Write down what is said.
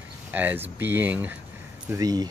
as being the